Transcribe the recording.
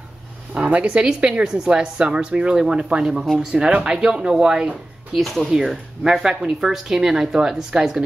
Like I said, he's been here since last summer, so we really want to find him a home soon. I don't know why he is still here. Matter of fact, when he first came in, I thought this guy's going to